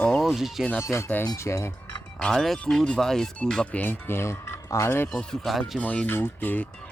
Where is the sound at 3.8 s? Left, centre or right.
Left.